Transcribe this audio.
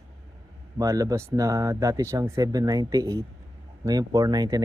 Malabas na dati siyang 798, ngayon 499.